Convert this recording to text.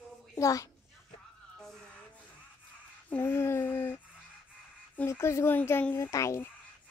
Rồi. Mình cứ run chân như tay.